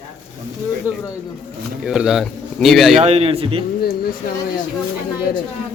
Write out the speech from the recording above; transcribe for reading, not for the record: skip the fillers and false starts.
ಇವ್ರದ್ದು ಬ್ರೋ ಇದು. ಇವ್ರದಾ? ನೀವು ಯಾವ ಯಾವ ಯೂನಿವರ್ಸಿಟಿ? ನಮ್ಮದು MS Ramaiah, ಇವ್ರದ್ದು ಬೇರೆ.